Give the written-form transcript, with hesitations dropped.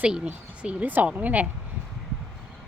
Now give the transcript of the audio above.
4นี่4หรือ2นี่แหละ